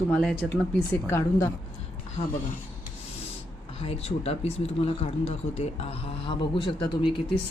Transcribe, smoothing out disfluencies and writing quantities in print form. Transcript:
तुम्हाला याच्यातनं पीस एक काढून हा बघा, हा एक छोटा पीस मी तुम्हाला काढून दाखवते. हा हा बघू शकता तुम्ही किती.